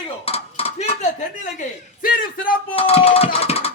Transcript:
இந்த தென்னிலங்கை சிறு சிறப்போடு ஆட்சி.